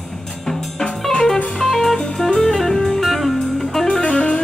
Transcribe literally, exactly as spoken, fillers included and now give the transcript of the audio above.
(no speech)